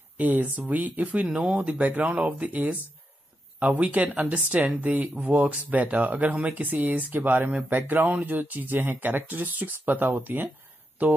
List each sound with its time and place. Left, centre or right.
0.2 s speech: right